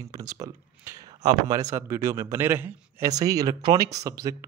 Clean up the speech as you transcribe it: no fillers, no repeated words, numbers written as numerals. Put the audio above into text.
Principal. आप हमारे साथ वीडियो में बने रहें। ऐसे ही इलेक्ट्रॉनिक्स सब्जेक्ट।